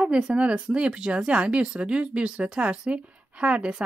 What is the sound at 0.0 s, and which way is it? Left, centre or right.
Speech, centre.